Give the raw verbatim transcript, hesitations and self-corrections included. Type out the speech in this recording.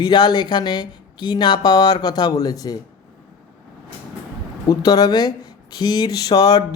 বিড়াল এখানে কি না পাওয়ার কথা বলেছে? উত্তর হবে ক্ষীর, সর।